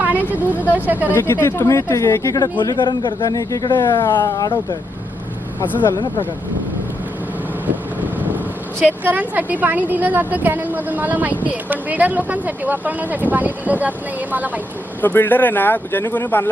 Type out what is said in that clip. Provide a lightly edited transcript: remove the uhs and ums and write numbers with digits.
पाण्याची दुर्दशा करायची म्हणजे किती तुम्ही ते त्याच्यामध्ये कशाला एकीकडे खोलीकरण करताय आणि एकीकडे अडवताय, असं झालं ना प्रकार. शेतकऱ्यांसाठी पाणी दिलं जातं कॅनलमधून मला माहिती आहे, पण बिल्डर लोकांसाठी वापरण्यासाठी पाणी दिलं जात नाही हे मला माहिती आहे. तो बिल्डर आहे ना, ज्यांनी कोणी बांधला.